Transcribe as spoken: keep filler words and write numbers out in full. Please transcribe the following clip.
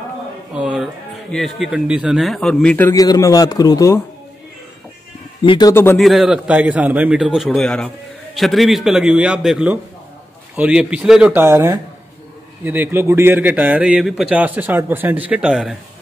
और ये इसकी कंडीशन है। और मीटर की अगर मैं बात करूँ तो मीटर तो बंद ही रखता है किसान भाई, मीटर को छोड़ो यार आप। छतरी भी इस पे लगी हुई है, आप देख लो। और ये पिछले जो टायर हैं ये देख लो, गुडईयर के टायर है, ये भी पचास से साठ परसेंट इसके टायर हैं।